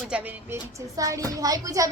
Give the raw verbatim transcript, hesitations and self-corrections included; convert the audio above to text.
પૂજાબેન પહેરી છે સાડી. હાય પૂજા.